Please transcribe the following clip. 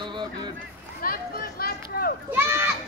Left foot, left rope. Yeah!